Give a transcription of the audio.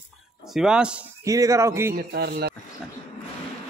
शिवांश की लेकर आओ की?